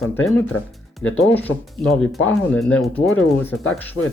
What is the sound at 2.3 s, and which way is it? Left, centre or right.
Speech, centre.